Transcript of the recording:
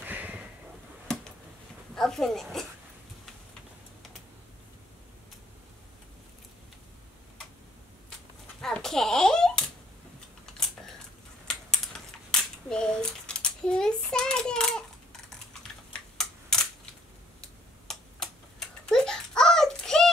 Open it. Okay. Wait, who said it? Wait, oh, it's pink!